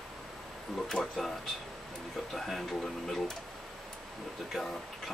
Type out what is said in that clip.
Look like that. And you've got the handle in the middle with the guard.